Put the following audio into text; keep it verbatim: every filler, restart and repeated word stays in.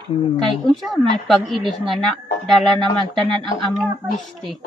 Kay unsa may pag-ilis nga na dala naman tanan ang among biste.